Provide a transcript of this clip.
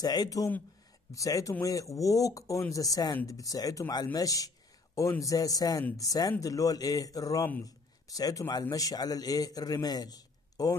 بتساعدهم إيه؟ Walk on the sand، بتساعدهم على المشي on the sand. Sand اللي هو الايه؟ الرمل. بتساعدهم على المشي على الايه؟ الرمال. On.